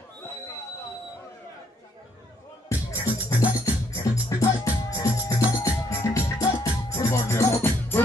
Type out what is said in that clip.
We burn them up. We